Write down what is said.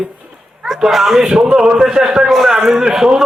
তো আমি সুন্দর হতে চেষ্টা করলে আমি যদি সুন্দর।